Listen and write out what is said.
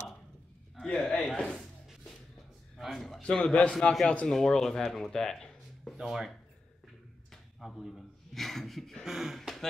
Yeah, hey. Some of the best knockouts in the world have happened with that. Don't worry. I believe in you.